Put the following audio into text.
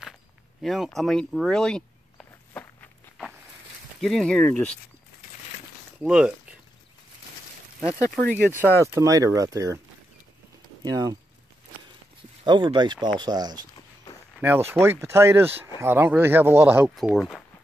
You know, I mean, really? Get in here and just look. That's a pretty good sized tomato right there. You know, over baseball size. Now the sweet potatoes, I don't really have a lot of hope for.